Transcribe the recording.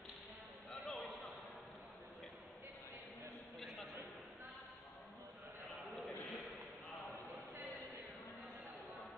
No, it's not. Okay. It's not. Okay.